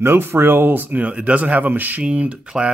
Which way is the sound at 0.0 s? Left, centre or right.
Right.